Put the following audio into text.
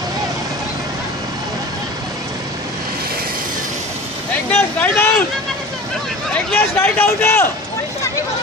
Agnes, right out! Agnes, right out!